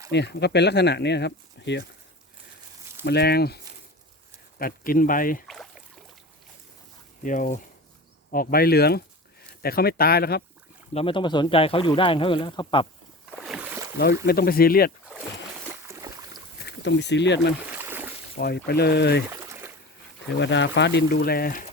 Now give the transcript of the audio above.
เนี่ยมันก็เป็นลักษณะนี้ครับเหี่ยว แมลง กัดกินใบ เหี่ยว ออกใบเหลือง แต่เขาไม่ตายแล้วครับ เราไม่ต้องไปสนใจเขาอยู่ได้ของเขาอยู่แล้วเขาปรับ เราไม่ต้องไปซีเรียส ไม่ต้องไปซีเรียสมัน ปล่อยไปเลย เทวดาฟ้าดินดูแล